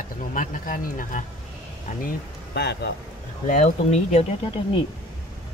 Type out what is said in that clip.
อัตโนมัตินะคะนี่นะคะ อันนี้ป้าก็แล้วตรงนี้เดี๋ยวเดี๋ยวเดี๋ยวนี่